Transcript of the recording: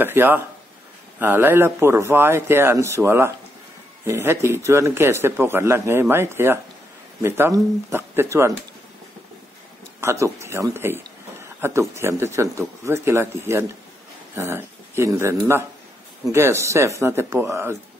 Ka hria Lailapur vai te an sual a, hetih chuan gas te pawh kan la nghei mai thei a, mi tam tak te chuan a tuk thiam thei, a tuk thiam te chuan tuk vek ila ti hian inrenna gas save na te pawh.